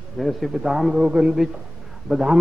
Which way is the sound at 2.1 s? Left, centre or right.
Centre.